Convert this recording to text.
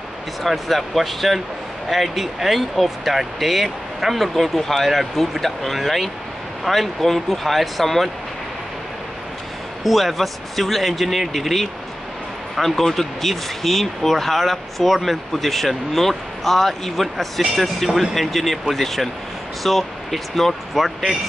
This answers our question. At the end of the day, I'm not going to hire a dude with the online. I'm going to hire someone who has a civil engineer degree. I'm going to give him or her a foreman position, not a even assistant civil engineer position. So it's not worth it.